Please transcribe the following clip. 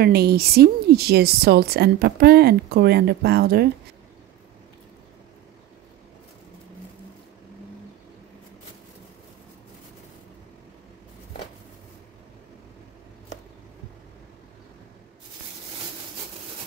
Marination, just salt and pepper and coriander powder.